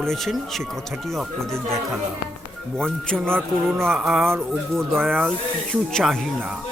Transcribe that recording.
বলেছেন, সে কথাটিও আপনাদের দেখালাম। বঞ্চনা করো না আর ওগো দয়াল, কিছু চাহি না।